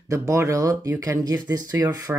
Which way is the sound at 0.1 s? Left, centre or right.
Right.